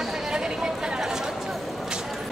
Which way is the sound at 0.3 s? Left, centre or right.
Centre.